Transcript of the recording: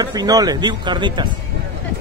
Pinole, digo carnitas.